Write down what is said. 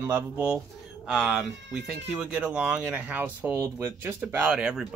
Lovable. We think he would get along in a household with just about everybody.